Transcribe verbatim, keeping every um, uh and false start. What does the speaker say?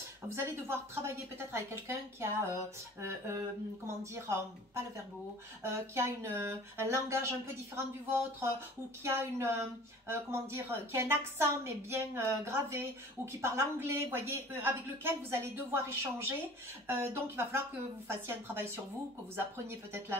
Vous allez devoir travailler peut-être avec quelqu'un qui a, euh, euh, euh, comment dire, euh, pas le verbe, euh, qui a une, un langage un peu différent du vôtre, euh, ou qui a une, euh, comment dire, qui a un accent mais bien euh, gravé, ou qui parle anglais, voyez, euh, avec lequel vous allez devoir échanger. Euh, donc il va falloir que vous fassiez un travail sur vous, que vous appreniez peut-être la